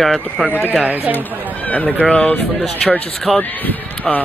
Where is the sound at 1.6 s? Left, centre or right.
Left.